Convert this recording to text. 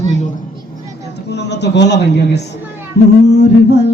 হইল না। এতক্ষণ আমরা তো গলা ভাঙ্গিয়া গেছে। মোর।